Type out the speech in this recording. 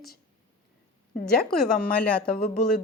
Дякую вам, малята, ви були.